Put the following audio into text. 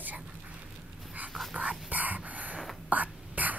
ここあった。あった。